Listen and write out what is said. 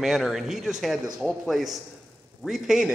Manor, and he just had this whole place repainted.